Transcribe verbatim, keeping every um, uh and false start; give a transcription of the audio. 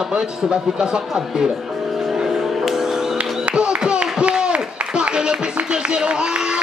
Diamante, você vai ficar só caveira. Pum, pum, pum! Barulho pra esse terceiro round!